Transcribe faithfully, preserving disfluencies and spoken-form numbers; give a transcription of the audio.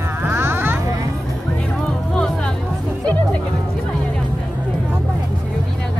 え、もう、もうさ、知ってるんだけど一番やる。呼びながら。